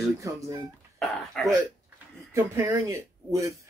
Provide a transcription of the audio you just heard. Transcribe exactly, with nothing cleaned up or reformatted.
Usually comes in. Ah, all right. But comparing it with